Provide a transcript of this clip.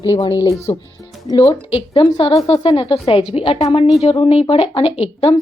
વણી લઈશું. લોટ એકદમ સરસ હશે ને તો સહેજ બી અટામણની જરૂર નહીં પડે અને એકદમ.